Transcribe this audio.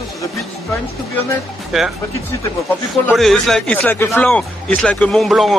It's a bit strange, to be honest. But it's eatable for people. What is it? It's like a flan. It's like a Mont Blanc.